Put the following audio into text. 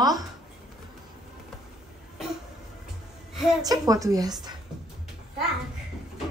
Ciepło tu jest. Tak.